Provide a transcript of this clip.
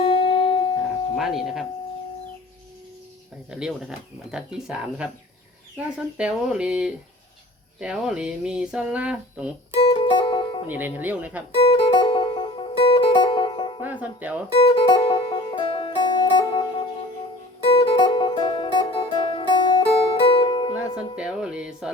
ประมาณนี้นะครับ ไปจะเลี้ยวนะครับบรรทัดที่สามนะครับ ลาซอนแตวลี แตวลีมีซอนลาตรง นี้เลยเลี้ยวนะครับ ลาซอนแตว ลาซอนแตวลีซอน